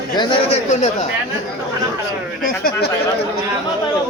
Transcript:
ব্যানারে দেখতো নেতা।